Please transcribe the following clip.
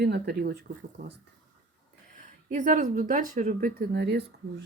На тарілочку покласти. І зараз буду далі робити нарізку вже.